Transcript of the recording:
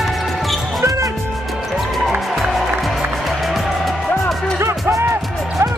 Good pass!